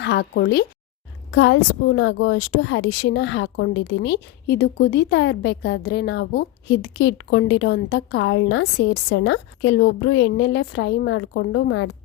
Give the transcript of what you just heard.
ಹಾಕ್ಕೊಳ್ಳಿ. 1/4 ಸ್ಪೂನ್ ಆಗುವಷ್ಟು ಅರಿಶಿನ ಹಾಕ್ಕೊಂಡಿದ್ದೀನಿ. ಇದು ಕುದೀತಾ ಇರಬೇಕಾದ್ರೆ ನಾವು ಹಿದ್ಕಿ ಇಟ್ಕೊಂಡಿರೋ ಅಂಥ ಕಾಳನ್ನ ಸೇರಿಸೋಣ. ಕೆಲವೊಬ್ಬರು ಎಣ್ಣೆಲ್ಲೇ ಫ್ರೈ ಮಾಡಿಕೊಂಡು.